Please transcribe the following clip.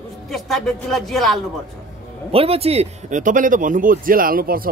त्यस्ता व्यक्तिलाई जेल हाल्नुपर्छ। भनेपछि तपाईँले त भन्नुभयो जेल हाल्नुपर्छ।